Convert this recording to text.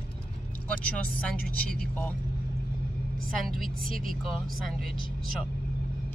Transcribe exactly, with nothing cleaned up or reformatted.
Κότσο σαντουιτσίδικο. Σαντουιτσίδικο sandwich shop.